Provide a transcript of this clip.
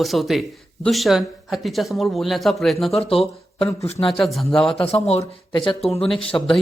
बसवते. दुष्यंत हा तिच्यासमोर बोलण्याचा प्रयत्न करतो, पण कृष्णाच्या झंझावातासमोर त्याच्या तोंडून एक शब्दही.